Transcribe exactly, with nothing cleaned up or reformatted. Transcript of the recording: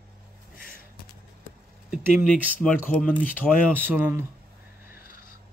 Demnächst mal kommen, nicht heuer, sondern